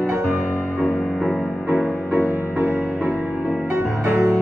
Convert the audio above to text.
(no speech)